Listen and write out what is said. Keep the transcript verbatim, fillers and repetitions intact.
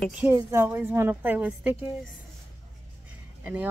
The kids always wanna play with stickers, and they